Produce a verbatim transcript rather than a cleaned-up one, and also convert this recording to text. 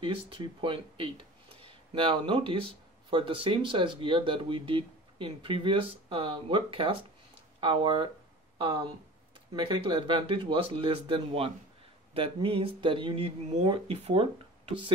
is three point eight. Now notice, for the same size gear that we did in previous uh, webcast, our um, mechanical advantage was less than one. That means that you need more effort to